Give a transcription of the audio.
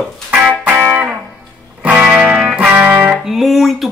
Muito.